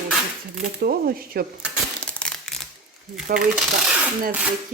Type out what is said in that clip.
Для того, щоб рукавичка не злетіла.